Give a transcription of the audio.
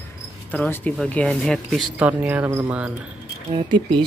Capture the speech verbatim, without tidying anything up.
Terus di bagian head pistonnya teman-teman, eh, tipis.